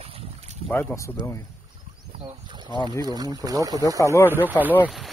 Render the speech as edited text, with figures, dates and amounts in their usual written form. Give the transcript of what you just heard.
Baita um açudão aí. Ó, amigo, muito louco. Deu calor, deu calor.